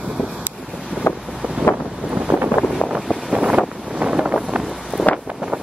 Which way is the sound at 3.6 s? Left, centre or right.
Right.